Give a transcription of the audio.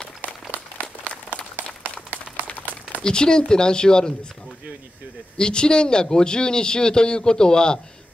1年って何週あるんですか？ 52週です。 1年が52週ということは、